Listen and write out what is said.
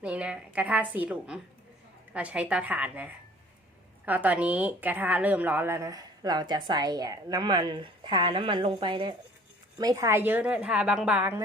นี่นะ กระทะสี่หลุม เราใช้เตาถ่านนะ พอตอนนี้กระทะเริ่มร้อนแล้วนะ เราจะใส่น้ำมัน ทาน้ำมันลงไปนะ ไม่ทาเยอะนะ ทาบางๆนะ